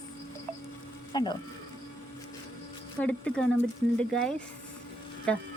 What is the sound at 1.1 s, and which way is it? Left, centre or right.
Speech, centre.